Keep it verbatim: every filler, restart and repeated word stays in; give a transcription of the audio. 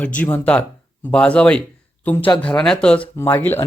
भटजी म्हणतात, बाळजाबाई, तुमच्या घराण्यातच मागील.